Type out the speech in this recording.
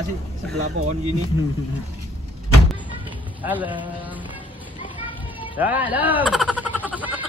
Sih sebelah pohon gini. Salam. Salam.